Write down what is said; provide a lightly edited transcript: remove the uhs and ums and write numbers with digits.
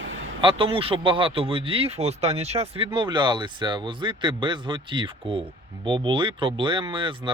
А тому, що багато водіїв у останній час відмовлялися возити безготівку, бо були проблеми з